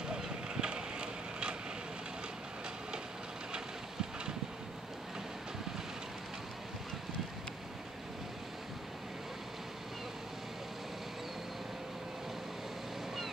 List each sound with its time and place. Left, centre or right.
0.1 s vehicle: right